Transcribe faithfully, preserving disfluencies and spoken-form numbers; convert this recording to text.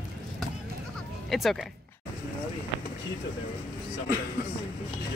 It's okay. Quito there sometimes.